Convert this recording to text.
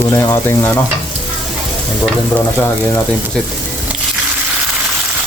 Ito na yung ating ano, ang golden brown na siya. Lagyan natin yung pusit.